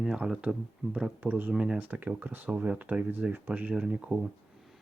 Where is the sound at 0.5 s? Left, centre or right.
Right.